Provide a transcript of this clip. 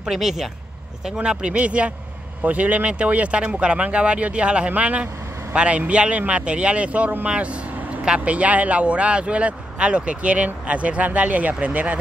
Primicia, les tengo una primicia. Posiblemente voy a estar en Bucaramanga varios días a la semana para enviarles materiales, hormas, capellajes elaboradas, suelas, a los que quieren hacer sandalias y aprender a hacer.